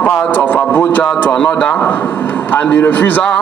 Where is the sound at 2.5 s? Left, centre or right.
Left.